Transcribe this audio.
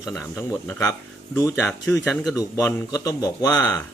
สนามทั้งหมดนะครับ ดูจากชื่อชั้นกระดูกบอลก็ต้องบอกว่า